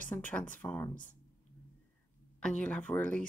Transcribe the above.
Person transforms, and you'll have released.